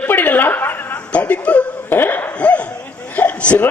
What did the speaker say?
எப்படி இதெல்லாம்? படிப்பு. ஆ?